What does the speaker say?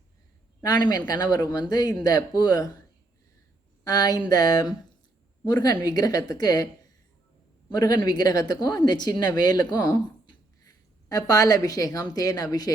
நானும் என் கணவரும் வந்து இந்த முருகன் விக்கிரகத்துக்கும் இந்த சின்ன வேலுக்கும் பால் அபிஷேகம், தேன் அபிஷேகம்.